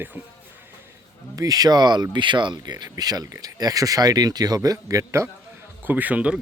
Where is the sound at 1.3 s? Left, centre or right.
Right.